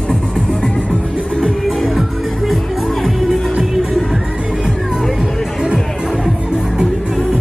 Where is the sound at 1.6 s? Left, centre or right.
Centre.